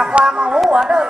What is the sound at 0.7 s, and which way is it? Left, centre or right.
Speech, centre.